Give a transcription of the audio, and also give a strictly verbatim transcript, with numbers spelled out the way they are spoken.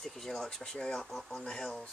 Thick as you like, especially on, on the hills.